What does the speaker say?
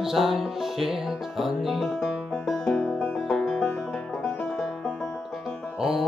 I shed, honey.